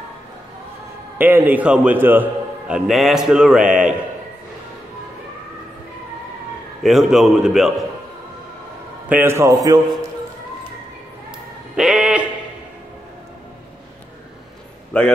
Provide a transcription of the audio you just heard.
And they come with a nasty little rag. They're hooked on with the belt. Pants called Filth. Like I